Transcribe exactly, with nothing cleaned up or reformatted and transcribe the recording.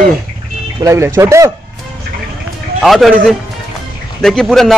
बुलाइए बुलाइए, छोटू आओ थोड़ी सी। देखिए पूरा।